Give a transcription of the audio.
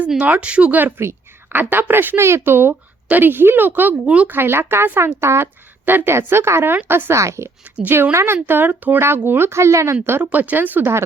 Not sugar free. आता प्रश्न येतो, तरीही लोक गूळ खायला का सांगतात? तर त्याचं कारण असं आहे, जेवणानंतर थोडा गूळ खाल्ल्यानंतर पचन सुधारतं.